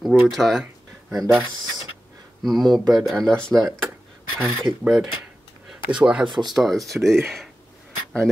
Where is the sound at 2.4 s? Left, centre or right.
Centre.